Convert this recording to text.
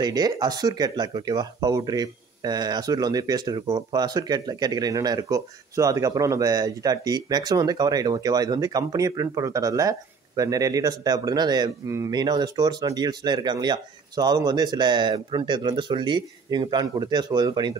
Side Azure catalogue, ஓகேவா? Powder, அசூரில் வந்து paste இருக்கும். இப்போ அசூர் கேட்டகரி என்னென்ன இருக்கோ, ஸோ அதுக்கப்புறம் நம்ம ஜிட்டாட்டி மேக்ஸிமம் வந்து கவர் ஆகிடும், ஓகேவா? இது வந்து கம்பெனியே பிரிண்ட் பண்ணுறதால இப்போ நிறைய லீடர்ஸ் தேவைப்படுதுன்னா அது மெயினாக வந்து ஸ்டோர்ஸ்லாம் டீல்ஸ்லாம் இருக்காங்க இல்லையா? ஸோ அவங்க வந்து சில பிரிண்ட் இதில் வந்து சொல்லி இவங்க பிளான் கொடுத்து ஸோ இது பண்ணி.